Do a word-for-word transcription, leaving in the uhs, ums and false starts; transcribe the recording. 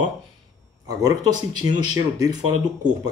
Ó, agora que eu tô sentindo o cheiro dele fora do corpo.